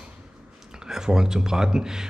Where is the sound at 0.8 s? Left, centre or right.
Centre.